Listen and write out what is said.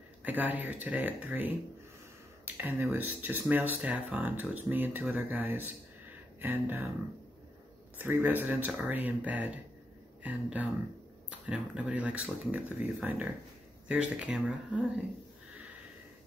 I got here today at 3, and there was just male staff on, so it's me and two other guys, and 3 residents are already in bed, and I know nobody likes looking at the viewfinder. There's the camera. Hi.